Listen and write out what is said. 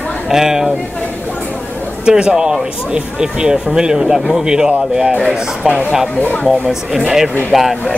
There's always, if you're familiar with that movie at all, yeah, there's Spinal Tap moments in every band.